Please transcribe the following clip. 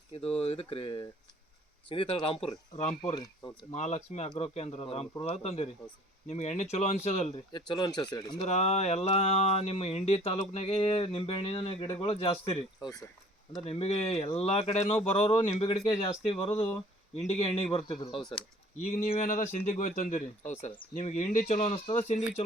ಇದು ಇದಕ್ಕೆ ರೀ, ಸಿಂಧಿ ತರ ರಾಂಪುರ್ ರೀ. ರಾಂಪುರ್ ರೀ. ಹೌದು ಸರ್. ಮಹಾಲಕ್ಷ್ಮಿ ಅಗ್ರೋ ಕೇಂದ್ರ ರಾಂಪುರದಾಗ ತಂದಿರಿ. ಹೌದು ಸರ್. ನಿಮ್ಗೆ ಎಣ್ಣೆ ಚಲೋ ಅನ್ಸದಲ್ರಿ? ಚಲೋ ಅನ್ಸತ್ ಸರ್. ಅಂದ್ರ ಎಲ್ಲಾ ನಿಮ್ಮ ಇಂಡಿ ತಾಲೂಕ್ನಾಗೆ ನಿಂಬೆಹಣ್ಣಿನ ಗಿಡಗಳು ಜಾಸ್ತಿ ರೀ. ಹೌದು ಸರ್. ಅಂದ್ರೆ ನಿಮಗೆ ಎಲ್ಲಾ ಕಡೆನೂ ಬರೋರು ನಿಂಬೆ ಗಿಡಕ್ಕೆ ಜಾಸ್ತಿ ಬರೋದು, ಇಂಡಿಗೆ ಎಣ್ಣೆಗೆ ಬರ್ತಿದ್ರು. ಹೌದು ಸರ್. ಈಗ ನೀವೇನದ ಸಿಂಧಿಗೆ ಹೋಯ್ ತಂದಿರಿ. ಹೌದು ಸರ್. ನಿಮ್ಗೆ ಇಂಡಿ ಚಲೋ ಅನಿಸ್ತದ, ಸಿಂಧಿ ಚಲೋ?